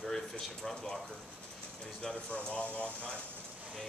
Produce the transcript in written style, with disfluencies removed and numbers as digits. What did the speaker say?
Very efficient run blocker, and he's done it for a long, long time.